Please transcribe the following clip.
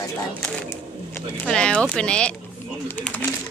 When I open it.